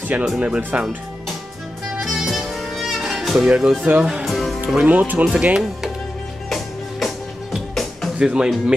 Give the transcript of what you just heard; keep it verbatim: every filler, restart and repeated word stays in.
Channel enabled sound. So here goes the remote once again. This is my